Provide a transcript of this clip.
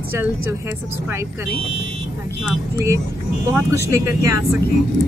जल्द जो है सब्सक्राइब करें ताकि हम आपके लिए बहुत कुछ लेकर के आ सकें।